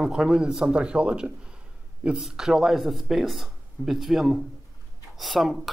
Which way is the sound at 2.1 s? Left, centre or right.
Centre.